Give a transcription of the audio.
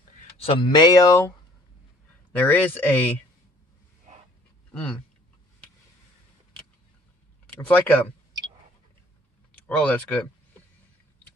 Some mayo. There is a, it's like a, oh, that's good.